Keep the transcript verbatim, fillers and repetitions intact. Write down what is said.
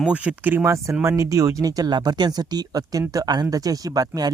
नमो शेतकरी महासन्मान निधी योजनेच्या लाभार्थ्यांसाठी अत्यंत आनंदाची अशी बातमी आली.